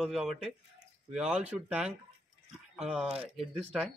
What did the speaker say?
కాబట్టి we all should thank at this time.